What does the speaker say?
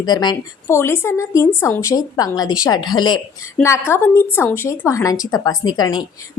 दरम्यान पोलिसांना 3 संशयित बांगलादेशी आढळले. नाकाबंदीत संशयित वाहनांची तपासणी करणे.